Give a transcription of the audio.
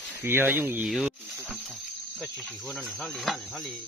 Tsis yog yooj yim. Koj tsis sim hu no niam hlob Lis, niam hlob Lis.